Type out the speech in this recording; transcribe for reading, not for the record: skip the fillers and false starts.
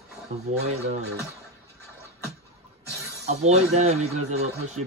Avoid those. Avoid them because it will push you.